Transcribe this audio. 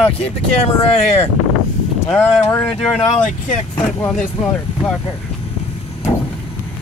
Keep the camera right here. All right, we're gonna do an ollie kickflip on this motherfucker.